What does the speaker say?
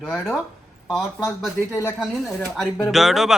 ডয়েডো power plus বা যেটাই লেখা নিন, এটা আরিফ ভাই। ডয়েডো বা।